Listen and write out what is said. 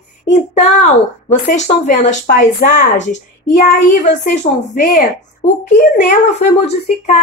Então, vocês estão vendo as paisagens e aí vocês vão ver o que nela foi modificado.